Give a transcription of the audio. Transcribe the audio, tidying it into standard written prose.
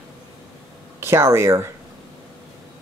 Carrier.